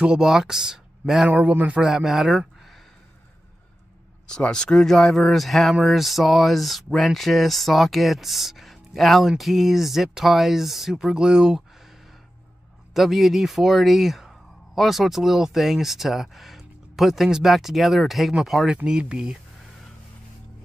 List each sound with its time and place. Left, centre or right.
0.0 s speech: centre
1.3 s a man's voice: right
1.8 s speech: centre
4.3 s speech: centre
12.9 s speech: centre